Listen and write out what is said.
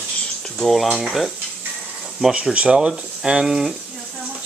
To go along with that mustard salad and.